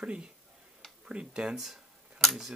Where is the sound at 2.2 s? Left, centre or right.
Centre.